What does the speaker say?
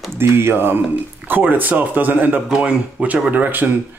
The cord itself doesn't end up going whichever direction